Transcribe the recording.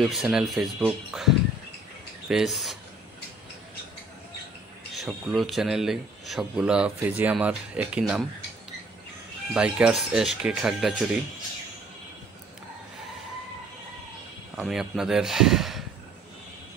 YouTube channel, Facebook page, সবগুলো চ্যানেলে সবগুলো পেজে আমার একই নাম, বাইকার্স SK Khagrachari. আমি আপনাদের।